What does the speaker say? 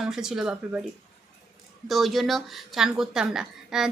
সমস্যা ছিল বাপের বাড়ি, তো ওই জন্য চান করতাম না।